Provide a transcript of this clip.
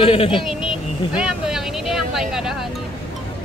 Yang ini. Ambil yang ini deh yang paling gak ada honey.